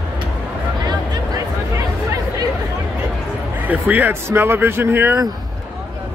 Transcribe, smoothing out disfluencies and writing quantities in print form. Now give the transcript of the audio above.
If we had smell-o-vision here,